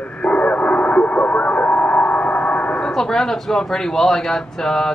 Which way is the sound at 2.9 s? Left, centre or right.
Centre.